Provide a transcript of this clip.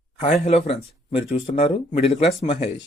Hi hello friends, మీరు చూస్తున్నారు middle class Mahesh.